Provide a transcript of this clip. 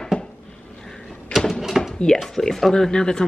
Yes, please. Although now that's